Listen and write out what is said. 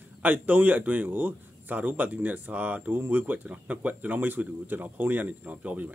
အဲ့3ရက်အတွင်းကိုဇာတိုးပတ်တီနဲ့ဇာတိုးမွေးကွက်ကျွန်တော်နှစ်ကွက်ကျွန်တော်မိတ်ဆွေတွေကိုကျွန်တော်ဖုန်းလေးကနေကျွန်တော်ပြောပြမယ်။